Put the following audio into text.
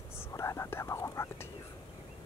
Oder in der Dämmerung aktiv.